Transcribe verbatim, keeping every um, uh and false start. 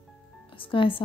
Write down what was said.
उसका।